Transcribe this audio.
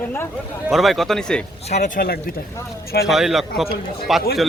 বড় ভাই কত নিছে? 6.5 লাখ দুইটা। 6,45,000।